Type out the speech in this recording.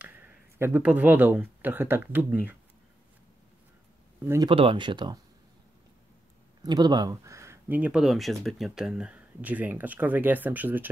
Jakby pod wodą, trochę tak dudni. No nie podoba mi się to. Nie podoba mi się zbytnio ten dźwięk, aczkolwiek ja jestem przyzwyczajony.